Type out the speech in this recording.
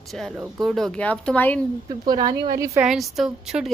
चलो गुड हो गया। अब तुम्हारी पुरानी वाली फ्रेंड्स तो छूट।